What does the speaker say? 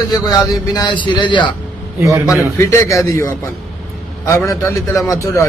जे कोई आदमी बिना एसी रह जा तो अपन फिटे कह दियो, अपन अपने टाली तले माचो।